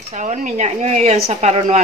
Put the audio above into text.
Saon minyaknyo yang saparo.